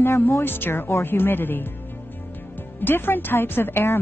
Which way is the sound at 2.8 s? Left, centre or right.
Left.